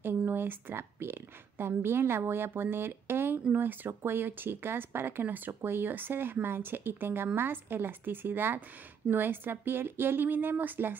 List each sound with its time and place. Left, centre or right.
0.0 s a woman's voice: right